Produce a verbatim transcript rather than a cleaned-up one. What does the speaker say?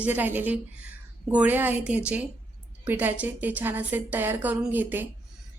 जे राहिलेले गोळे आहेत ह्याचे पिठाचे ते छान असे तयार करून घेते.